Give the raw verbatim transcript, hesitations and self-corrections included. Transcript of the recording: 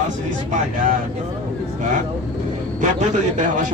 Espalhados, tá? E a planta de terra lá.